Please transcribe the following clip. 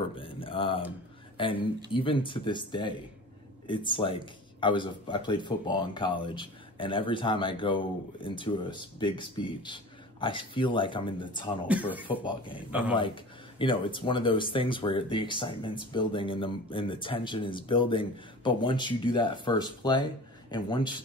Been. And even to this day, it's like I played football in college, and every time I go into a big speech, I feel like I'm in the tunnel for a football game. I'm like, you know, it's one of those things where the excitement's building and the tension is building. But once you do that first play, and once